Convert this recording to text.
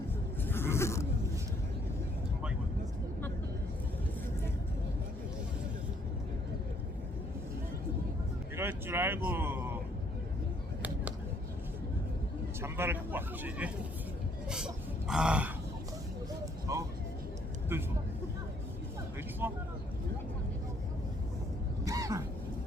잠바 입어야 돼. 이럴 줄 알고 잠바를 갖고 왔지. 아, 어우, 추워. 되게 추워?